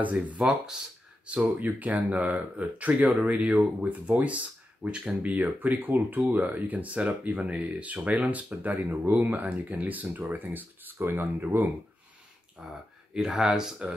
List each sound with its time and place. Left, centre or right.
0.0 s speech: right
0.4 s speech: centre
1.2 s speech: right
12.6 s speech: centre